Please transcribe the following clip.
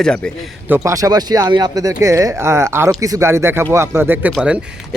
যাবে। তো পাশাপাশি আমি আপনাদেরকে আরও কিছু গাড়ি দেখাবো, আপনারা দেখতে পারেন।